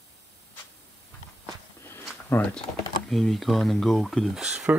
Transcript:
Alright, maybe gonna go to the first.